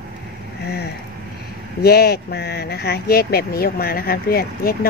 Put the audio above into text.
แยกมานะคะแยกแบบนี้ออกมานะคะเพื่อนแยก